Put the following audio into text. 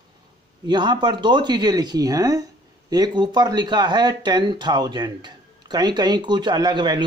यहाँ पर दो चीज़ें लिखी हैं। एक ऊपर लिखा है 10,000, कहीं कहीं कुछ अलग वैल्यू।